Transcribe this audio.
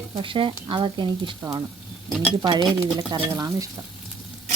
പക്ഷേ അതൊക്കെ എനിക്കിഷ്ടമാണ്. എനിക്ക് പഴയ രീതിയിലെ കറികളാണ് ഇഷ്ടം.